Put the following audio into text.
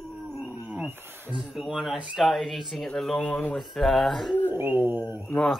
This is the one I started eating at the lawn with Mark.